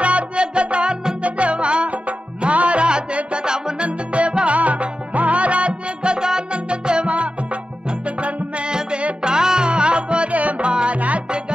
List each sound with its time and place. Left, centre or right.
0.0 s music: right
3.4 s music: right
3.8 s music: right
6.1 s music: right
6.5 s music: right
8.6 s music: right
11.0 s music: right